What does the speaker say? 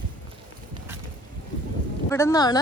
ഇവിടെ നിന്നാണ്.